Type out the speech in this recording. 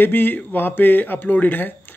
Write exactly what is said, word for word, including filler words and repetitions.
ये भी वहाँ पे अपलोडेड है।